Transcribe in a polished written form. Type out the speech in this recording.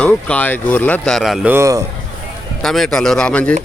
కాయగూరల ధరలు. టమాటాలు రామంజీ.